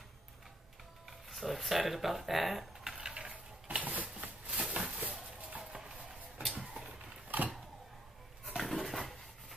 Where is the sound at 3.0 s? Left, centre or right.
Right.